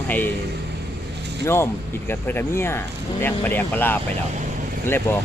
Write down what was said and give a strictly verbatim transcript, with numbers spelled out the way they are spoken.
ให้ โยมกินกับเพิ่นกับเมียแดงปลาแดกปลาร้าไปแล้ว เลยบอก